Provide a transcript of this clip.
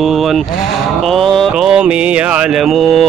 قوم يعلمون.